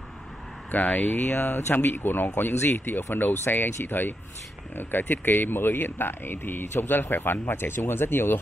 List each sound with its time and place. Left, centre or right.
0.7 s speech: left
2.5 s speech: left